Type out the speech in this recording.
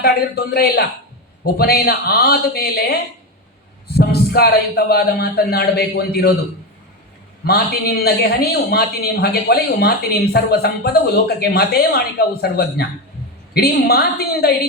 ಮಾತಾಡಿದ್ರೆ ತೊಂದರೆ ಇಲ್ಲ. ಉಪನಯನ ಆದ ಮೇಲೆ ಸಂಸ್ಕಾರಯುತವಾದ ಮಾತನ್ನಾಡಬೇಕು ಅಂತಿರೋದು. ಮಾತಿ ನಿಮ್ ನಗೆ ಹನಿಯು, ಮಾತಿ ನಿಮ್ ಹಾಗೆ ಕೊಲೆಯು, ಮಾತಿ ನಿಮ್ ಸರ್ವ ಸಂಪದವು, ಲೋಕಕ್ಕೆ ಮಾತೇ ಮಾಣಿಕವು ಸರ್ವಜ್ಞ. ಇಡೀ ಮಾತಿನಿಂದ ಇಡೀ.